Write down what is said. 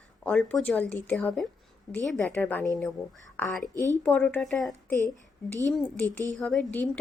অল্প জল দিতে হবে, দিয়ে ব্যাটার বানিয়ে নেব। আর এই পরোটাটাতে ডিম দিতেই হবে। ডিমটা।